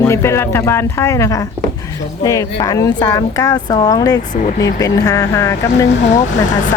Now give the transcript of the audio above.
นี่เป็นรัฐบาลไทยนะคะ เลขฝัน 392 เลขสูตรนี่เป็น55กับ16นะคะ